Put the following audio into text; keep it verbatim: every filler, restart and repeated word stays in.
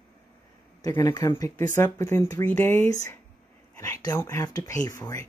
They're gonna come pick this up within three days, and I don't have to pay for it.